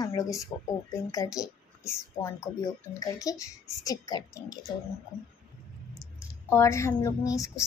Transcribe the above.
हम लोग इसको ओपन करके, इस पॉन को भी ओपन करके स्टिक कर देंगे दोनों को। और हम लोग ने इसको।